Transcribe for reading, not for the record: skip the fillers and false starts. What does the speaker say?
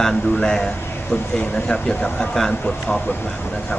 การดูแลตนเองนะครับ เกี่ยวกับอาการปวดคอปวดหลังนะครับ